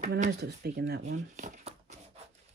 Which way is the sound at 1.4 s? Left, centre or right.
Right.